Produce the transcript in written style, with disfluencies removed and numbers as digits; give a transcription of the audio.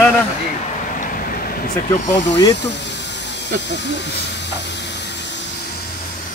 Esse aqui é o pão do Ito.